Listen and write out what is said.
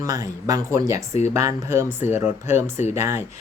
ใหม่ บางคนอยากซื้อบ้านเพิ่มซื้อรถเพิ่มซื้อได้